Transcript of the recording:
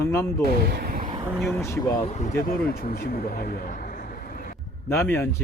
경상남도 통영시와 거제도를 중심으로 하여 남해안.